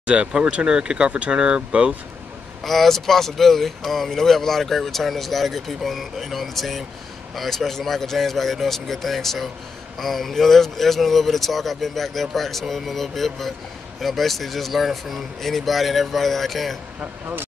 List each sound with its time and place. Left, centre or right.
0.0 s speech: centre
2.6 s speech: centre
17.0 s speech: right